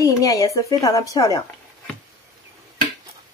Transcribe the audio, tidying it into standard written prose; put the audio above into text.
另一面也是非常的漂亮。